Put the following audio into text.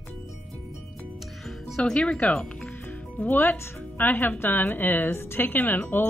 So here we go. What I have done is taken an old